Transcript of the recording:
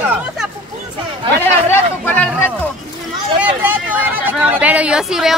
¿Cuál era el reto? ¿Cuál era el reto? Pero yo sí veo.